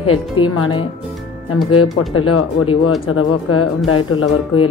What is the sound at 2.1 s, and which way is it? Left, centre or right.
Speech, left.